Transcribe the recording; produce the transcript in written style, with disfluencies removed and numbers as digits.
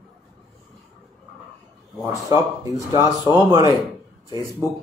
WhatsApp, Insta 100 મળે, Facebook.